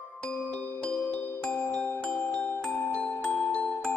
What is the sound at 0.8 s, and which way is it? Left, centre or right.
Music, left.